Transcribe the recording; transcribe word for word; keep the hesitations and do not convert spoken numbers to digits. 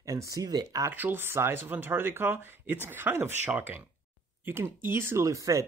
and see the actual size of Antarctica, it's kind of shocking. You can easily fit